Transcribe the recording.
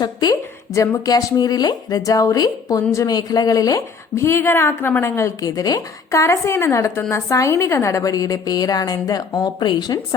ശക്തി. ജമ്മു കാശ്മീരിലെ രജൌറി, പുഞ്ച് മേഖലകളിലെ ഭീകരാക്രമണങ്ങൾക്കെതിരെ കരസേന നടത്തുന്ന സൈനിക നടപടിയുടെ പേരാണെന്ത്? ഓപ്പറേഷൻ.